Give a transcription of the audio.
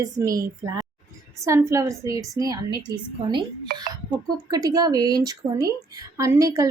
మీ sunflower సీడ్స్ని అన్నీ తీసుకొని ఒక్కొక్కటిగా వేయించుకొని అన్నీ కలిపి.